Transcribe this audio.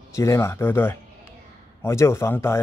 这个嘛，对不对？哦，这有防呆。